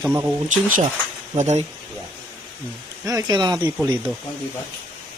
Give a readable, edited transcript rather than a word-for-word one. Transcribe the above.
Ka makukonsensya. Baday. Yeah. Kaya kailangan natin ipulido. Konti ba?